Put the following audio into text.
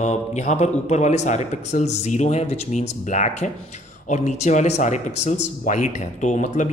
यहाँ पर ऊपर वाले सारे पिक्सल्स ज़ीरो हैं, which means black हैं, और नीचे वाले सारे पिक्सल्स वाइट हैं। तो मतलब।